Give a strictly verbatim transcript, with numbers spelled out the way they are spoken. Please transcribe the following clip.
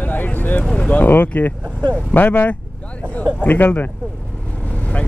Okay bye bye, निकल रहे हैं।